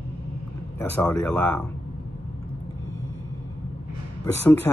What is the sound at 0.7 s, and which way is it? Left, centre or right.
Speech, centre.